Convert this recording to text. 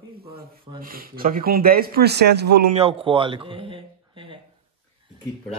Igual a Fanta aqui. Só que com 10% de volume alcoólico. Que.